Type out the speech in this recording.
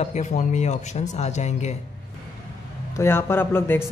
आपके फ़ोन में ये ऑप्शंस आ जाएंगे। तो यहाँ पर आप लोग देख